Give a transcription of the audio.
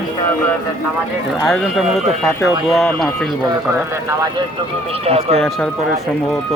আয়োজনটা মূলত ফাতেহা দোয়া মাহফিল বলে তারা। আজকে আসার পরে সম্ভবত।